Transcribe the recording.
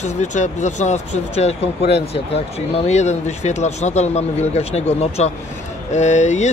Zaczyna nas przyzwyczajać konkurencja, tak? Czyli mamy jeden wyświetlacz, nadal mamy wielgaśnego notcha. Jest